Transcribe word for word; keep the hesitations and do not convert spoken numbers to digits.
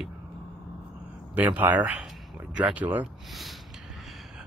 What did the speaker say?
Vampire, like Dracula.